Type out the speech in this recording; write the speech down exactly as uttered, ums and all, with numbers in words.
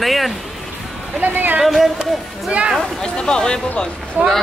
Na yan. Ilan na yan? Kuya! Ayos na po, kuya po po.